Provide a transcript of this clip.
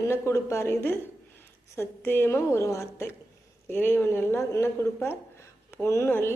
என்ன கொடுப்பார்? இது சத்தியமாக ஒரு வார்த்தை. இறைவன் எல்லாம் என்ன கொடுப்பார்? பொண்ணு அள்ளி.